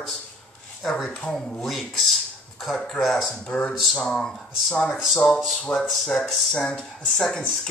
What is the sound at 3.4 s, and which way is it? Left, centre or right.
Speech, centre.